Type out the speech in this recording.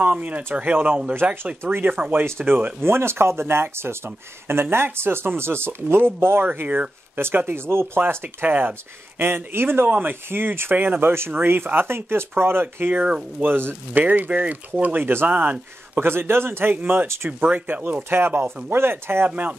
Units are held on, there's actually three different ways to do it. One is called the NAC system, and the NAC system is this little bar here that's got these little plastic tabs. And even though I'm a huge fan of Ocean Reef, I think this product here was very, very poorly designed because it doesn't take much to break that little tab off. And where that tab mounts